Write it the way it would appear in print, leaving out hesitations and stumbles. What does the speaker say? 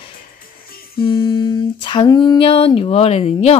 작년 6월에는요.